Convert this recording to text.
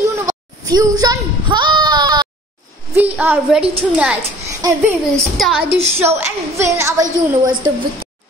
Universe Fusion Hall. We are ready tonight and we will start the show and win our universe the victory.